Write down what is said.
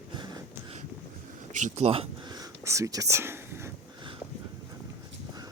Житла світяться.